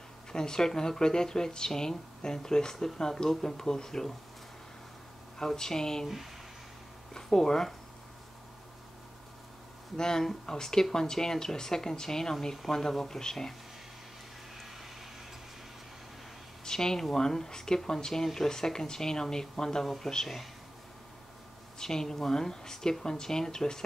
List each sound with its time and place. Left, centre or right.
0.3 s speech: centre
5.4 s speech: centre
7.2 s speech: centre
9.9 s speech: centre
16.6 s speech: centre
21.7 s speech: centre